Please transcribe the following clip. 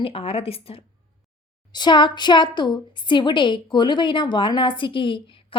ఆరాధిస్తారు. సాక్షాత్తు శివుడే కొలువైన వారణాసికి.